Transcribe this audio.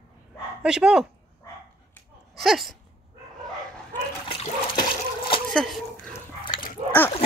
Where's your ball? Sis. Sis. Up.